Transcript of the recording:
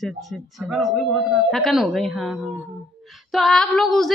अच्छा। थकन हो गई बहुत रात। थकन हो गई, हाँ। तो आप लोग उस।